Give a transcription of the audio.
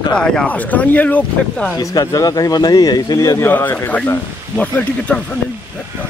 यहाँ पे स्थानीय लोग फेंकता है, इसका जगह कहीं पर नहीं है, इसीलिए म्युनिसिपैलिटी की तरफ से नहीं फेंकता।